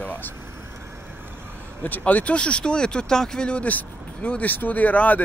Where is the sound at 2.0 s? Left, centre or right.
Left.